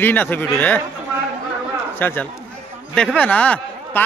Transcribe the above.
ना थे वीडियो रे। चल चल देखबे ना।